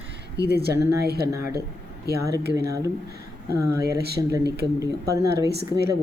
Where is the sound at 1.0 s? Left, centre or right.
Right.